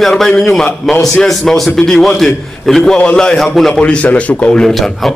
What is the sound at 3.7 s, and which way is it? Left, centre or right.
Speech, left.